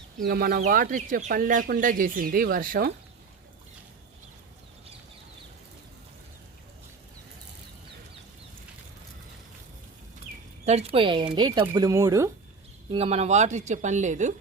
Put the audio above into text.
ఇంకా మనం వాటర్ ఇచ్చే పని లేకుండా చేసింది వర్షం. తడిచిపోయాయండి టబ్బులు 3. ఇంకా మనం వాటర్ ఇచ్చే పని లేదు.